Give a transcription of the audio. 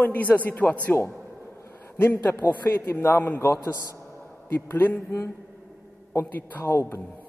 In dieser Situation nimmt der Prophet im Namen Gottes die Blinden und die Tauben.